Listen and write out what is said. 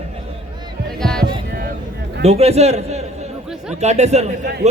Dhokale sir, Kate sir.